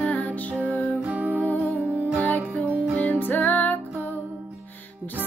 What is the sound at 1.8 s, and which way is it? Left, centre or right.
Music, right.